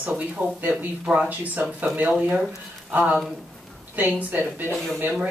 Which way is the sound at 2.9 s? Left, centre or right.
Right.